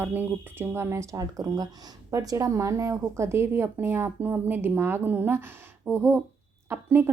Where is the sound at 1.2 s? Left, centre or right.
Right.